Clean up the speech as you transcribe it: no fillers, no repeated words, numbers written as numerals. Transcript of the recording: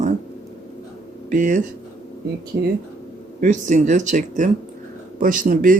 1, 2, 3 zincir çektim. Başını bir